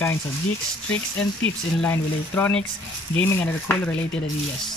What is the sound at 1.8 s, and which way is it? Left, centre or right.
Speech, centre.